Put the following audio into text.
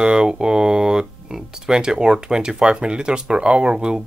20 or 25 milliliters per hour will